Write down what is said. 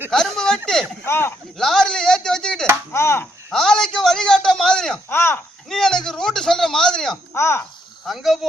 கரும்பு வெட்டி லாரில ஏத்தி வச்சுக்கிட்டு ஆலைக்கு வழிகாட்ட மாதிரியும் நீ எனக்கு ரூட் சொல்ற மாதிரியும் அங்க.